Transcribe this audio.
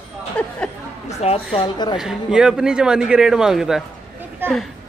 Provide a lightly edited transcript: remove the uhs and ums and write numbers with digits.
7 साल का राशन भी। ये अपनी जवानी के रेट मांगता है।